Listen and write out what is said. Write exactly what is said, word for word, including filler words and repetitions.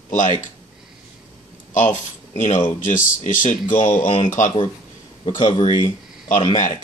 Like off, you know, just it should go on Clockwork Recovery automatically.